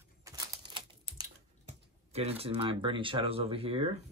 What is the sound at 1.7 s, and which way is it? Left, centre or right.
Speech, centre.